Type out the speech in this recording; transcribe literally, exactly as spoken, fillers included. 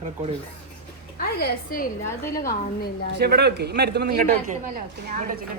Record ചെയ്തു. അത് രസമില്ല, അതില് കാണുന്നില്ല. പക്ഷെ ഇവിടെ വെക്ക്, ഈ മരുത്തുമ്പോ ഇങ്ങോട്ട് വെക്ക്. മരത്തുമ്മേല് വെക്ക്, ഞാൻ.